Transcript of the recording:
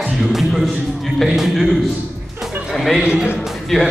You because you paid your dues. And maybe if you have